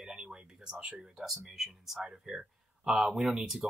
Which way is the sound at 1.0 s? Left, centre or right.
Centre.